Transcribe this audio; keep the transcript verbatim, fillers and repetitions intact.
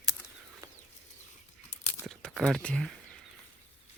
तर आता काढते.